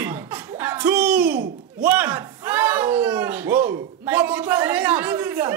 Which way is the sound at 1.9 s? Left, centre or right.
Centre.